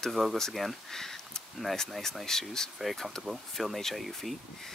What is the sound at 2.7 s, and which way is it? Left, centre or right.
Speech, centre.